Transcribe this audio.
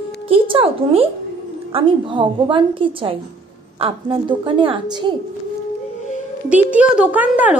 কি চাও তুমি? আমি ভগবানকে চাই, আপনার দোকানে আছে? দ্বিতীয় দোকানদার।